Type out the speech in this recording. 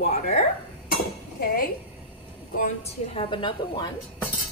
Water. Okay, I'm going to have another one.